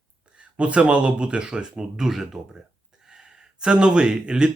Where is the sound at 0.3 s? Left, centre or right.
Right.